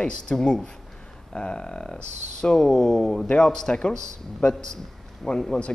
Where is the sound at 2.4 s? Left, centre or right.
Centre.